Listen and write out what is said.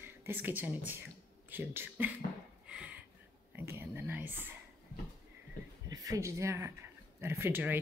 This kitchen is huge. Again, a nice refrigerator.